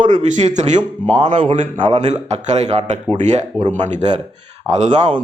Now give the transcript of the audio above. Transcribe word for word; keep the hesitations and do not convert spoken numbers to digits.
விஷயத்திலையும் மாணவர்களின் நலனில் அக்கறை காட்டக்கூடிய ஒரு மனிதர். அதுதான்.